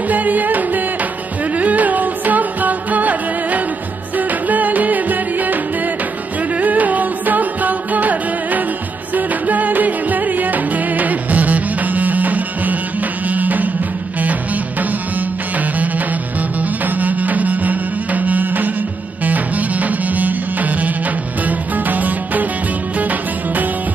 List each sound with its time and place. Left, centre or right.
0.1 s music: right